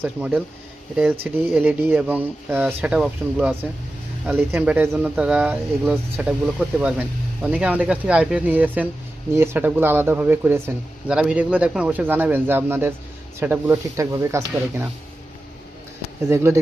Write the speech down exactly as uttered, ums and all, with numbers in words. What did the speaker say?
Model. এটা LCD, LED এবং set up অপশনগুলো আছে। আর লিথিয়াম ব্যাটারির জন্য তারা এগুলো সেট আপগুলো করতে পারবেন। অনেকে আমাদের কাছ থেকে আইপিএস নিয়ে এসেছেন, নিয়ে সেট আপগুলো আলাদাভাবে করেছেন। যারা ভিডিওগুলো দেখবেন, অবশ্যই জানাবেন যে আপনাদের সেট আপগুলো ঠিকঠাকভাবে কাজ করে কিনা। যেগুলো।